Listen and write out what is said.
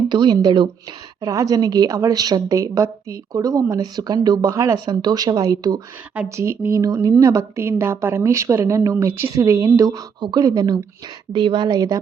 ಎಂದಳು. ರಾಜನಿಗೆ ಅವಳ ಶ್ರದ್ಧೆ, ಭಕ್ತಿ, ಕೊಡುವ ಮನಸ್ಸು ಕಂಡು ಬಹಳ ಸಂತೋಷವಾಯಿತು. ಅಜ್ಜಿ, ನೀನು ನಿನ್ನ ಭಕ್ತಿಯಿಂದ ಪರಮೇಶ್ವರನನ್ನು ಮೆಚ್ಚಿಸಿದೆ ಎಂದು ಹೊಗಳಿದನು. ದೇವಾಲಯದ.